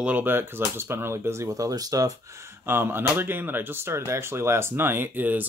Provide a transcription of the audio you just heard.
A little bit because I've just been really busy with other stuff. Another game that I just started actually last night is